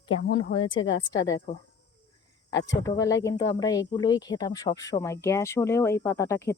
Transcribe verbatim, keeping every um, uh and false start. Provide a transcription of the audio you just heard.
কেমন হয়েছে গাছটা দেখো। আর ছোটোবেলায় কিন্তু আমরা এগুলোই খেতাম সব সময়, গ্যাস হলেও এই পাতাটা খেতাম।